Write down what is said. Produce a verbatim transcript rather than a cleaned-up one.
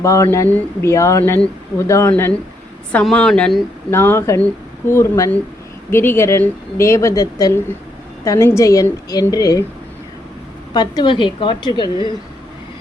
அபானன், வியானன், உதானன், சமானன், நாகன், கூர்மன், கிரிகரன், தேவதத்தன், தனஞ்சயன் என்று பத்து வகை காற்றுகள்.